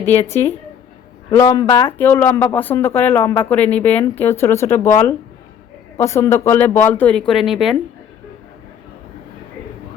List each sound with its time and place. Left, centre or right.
1.3 s speech: centre
6.0 s speech: centre